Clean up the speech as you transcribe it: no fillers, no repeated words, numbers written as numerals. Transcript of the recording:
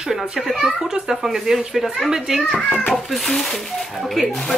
Schön aus. Ich habe jetzt nur Fotos davon gesehen und ich will das unbedingt auch besuchen. Okay, ich